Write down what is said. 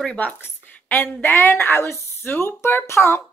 $3. And then I was super pumped.